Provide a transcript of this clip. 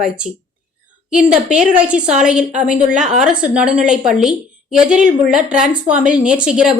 இந்த பேரூராட்சி சாலையில் அமைந்துள்ள அரசு நடுநிலைப் பள்ளி எதிரில் உள்ள டிரான்ஸ்பார்மில் நேற்று இரவு.